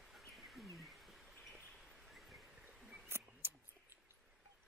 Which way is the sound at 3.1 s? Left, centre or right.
Right.